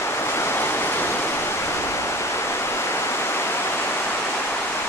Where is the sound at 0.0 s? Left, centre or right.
Left.